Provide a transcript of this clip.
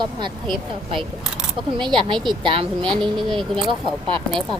ก็มาเทปต่อไปเพราะคุณแม่อยากให้ติดตามคุณแม่เรื่อยๆคุณแม่ก็ขอฝากเนื้อฝาก